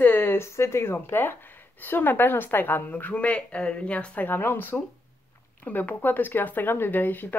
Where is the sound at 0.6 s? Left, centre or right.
Left.